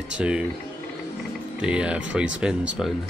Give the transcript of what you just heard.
To the free spins bonus.